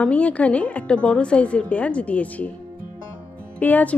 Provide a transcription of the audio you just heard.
আমি এখানে একটা বড় সাইজের পেঁয়াজ দিয়েছি। পেঁয়াজ।